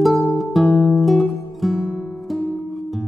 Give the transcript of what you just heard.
(no speech)